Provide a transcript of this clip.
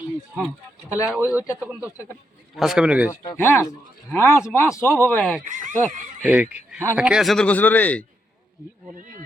হ্যাঁ, তাহলে আর ওইটা তখন 10 টাকা। হাঁস খাবি নাকি? হ্যাঁ, হাঁস মাছ সব হবে। ঠিক। কে সিঁদুর করছিল রে? কি বলবি?